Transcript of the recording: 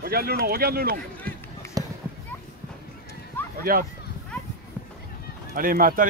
Regarde le long, regarde le long. Regarde. Allez, Matt, allez.